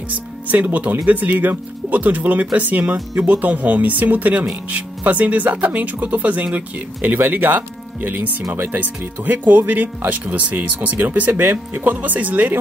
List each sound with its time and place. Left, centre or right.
0.5 s speech: right